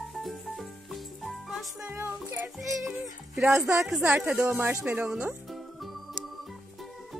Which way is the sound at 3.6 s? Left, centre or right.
Right.